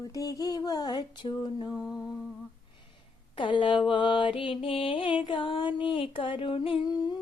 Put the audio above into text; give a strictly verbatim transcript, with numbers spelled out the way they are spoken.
దిగివచ్చును. కలవారినే గాని కరుణిం.